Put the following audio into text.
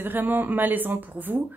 Vraiment malaisant pour vous.